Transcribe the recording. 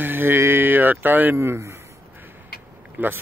Y acá en la